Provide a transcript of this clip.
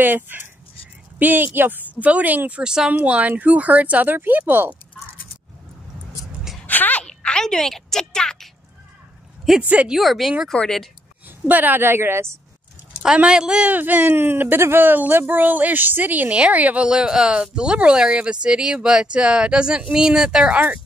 With being, voting for someone who hurts other people. Hi, I'm doing a TikTok. It said you are being recorded. But I digress. I might live in a bit of a liberal-ish city, in the area of the liberal area of a city, but it doesn't mean that there aren't